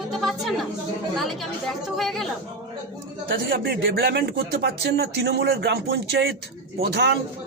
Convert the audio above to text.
করতে পারছেন না, তাহলে কি আমি ব্যর্থ হয়ে গেলাম? তা থেকে আপনি ডেভেলপমেন্ট করতে পারছেন না, তৃণমূলের গ্রাম পঞ্চায়েত প্রধান।